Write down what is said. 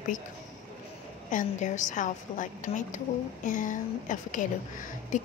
Pickle, and there's have like tomato and avocado. The